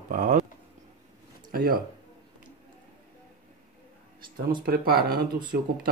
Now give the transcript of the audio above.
Pausa. Aí, ó. Estamos preparando o seu computador.